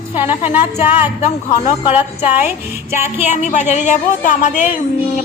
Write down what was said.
ফেনা ফেনা চা, একদম ঘন কড়ক চায়। চা খেয়ে আমি বাজারে যাব। তো আমাদের।